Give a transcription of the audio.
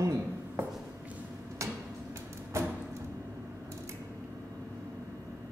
Ruim.